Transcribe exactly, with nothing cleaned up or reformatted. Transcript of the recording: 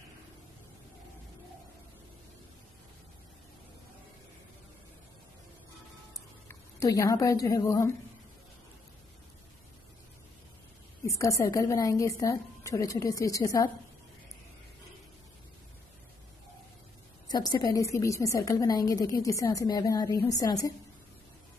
तो यहाँ पर जो है वो हम इसका सर्कल बनाएंगे इस तरह छोटे छोटे स्टिच के साथ। सबसे पहले इसके बीच में सर्कल बनाएंगे, देखिए जिस तरह से मैं बना रही हूँ इस तरह से।